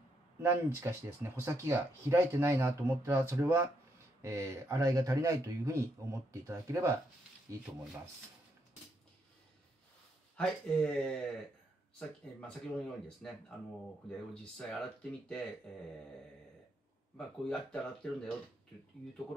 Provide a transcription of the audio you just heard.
何日かしてですね、穂先が開いてないなと思ったら、それは、洗いが足りないというふうに思っていただければいいと思います。はい、先ほどのようにですね、筆を実際洗ってみて、こうやって洗ってるんだよというところ。